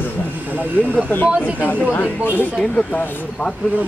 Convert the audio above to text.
ಏನ್ ಗೊತ್ತಾ? Positive roll ಇರ್ಬೋದು ಸರ್. ಏನ್ ಗೊತ್ತಾ, ಇವ್ರ ಪಾತ್ರಗಳು.